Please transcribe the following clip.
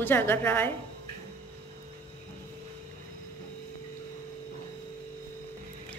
पूजा कर रहा है।